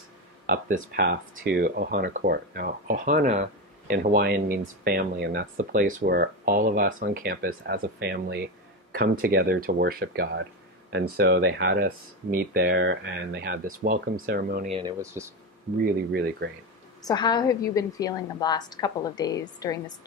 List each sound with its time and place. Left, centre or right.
0.7 s speech: right; by 15.3 s centre
15.8 s speech: right
17.0 s a woman's voice: centre